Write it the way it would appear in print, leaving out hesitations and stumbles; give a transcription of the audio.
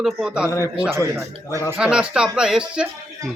পর্যন্ত আজকে এসে হাজির হয়নি। থানা স্টাফরা এসছে।